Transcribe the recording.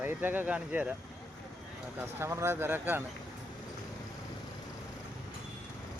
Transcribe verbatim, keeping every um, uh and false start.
റേറ്റൊക്കെ കാണിച്ചു തരാം. കസ്റ്റമറുടെ തിരക്കാണ്.